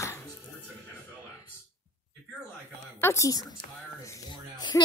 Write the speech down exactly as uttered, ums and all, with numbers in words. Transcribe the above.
Sports and N F L apps. If you're like I was, Ouchies. You're tired of worn out.